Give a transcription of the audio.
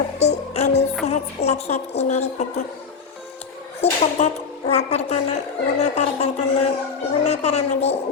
सोपी आणि सहज लक्षात येणारी पद्धत. ही पद्धत वापरताना गुणाकार करताना गुणाकारामध्ये.